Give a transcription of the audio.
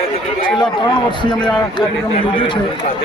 છેલ્લા 3 વર્ષથી અમે આ કાર્યક્રમ યોજ્યો છે.